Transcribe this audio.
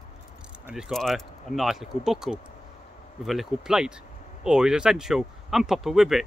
And it's got a nice little buckle with a little plate. Always essential, and proper rivet.